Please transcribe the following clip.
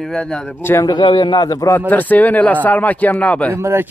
Çemliğe wê nade. Bira tirsê wê ne la serma kem nabe.